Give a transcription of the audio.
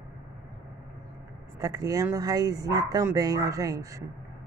Está criando raizinha também, ó, gente.